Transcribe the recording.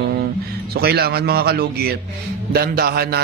So kailangan mga kalugit, dandahan.